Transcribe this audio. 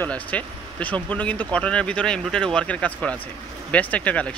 চলে আসছে। তো সম্পূর্ণ কিন্তু কটনের ভিতরে এমব্রয়ডারি ওয়ার্কের কাজ করা আছে, বেস্ট একটা কালেকশন।